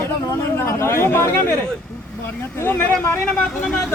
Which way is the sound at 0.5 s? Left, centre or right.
Left.